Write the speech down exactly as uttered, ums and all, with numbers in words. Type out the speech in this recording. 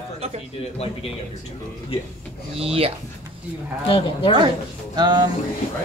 If you did it like beginning of your turn. Yeah. Yeah. Okay, there we go. Um.